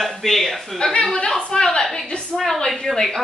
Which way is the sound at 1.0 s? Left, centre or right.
Left.